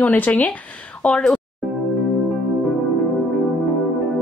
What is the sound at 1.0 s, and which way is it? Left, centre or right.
Speech, centre.